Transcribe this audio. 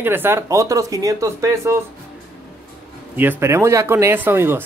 Ingresar otros 500 pesos. Y esperemos ya con esto, amigos.